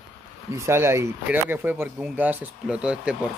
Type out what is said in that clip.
Y sale ahí. Creo que fue porque un gas explotó este portal.